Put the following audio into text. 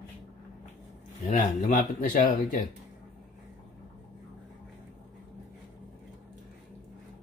Yan na, lumapit na siya, Richard.